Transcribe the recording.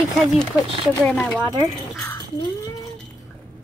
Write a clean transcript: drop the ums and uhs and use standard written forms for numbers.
Because you put sugar in my water. Man.